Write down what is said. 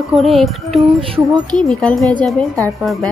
করে একটু শুভ কি বিকাল হয়ে যাবে, তারপর।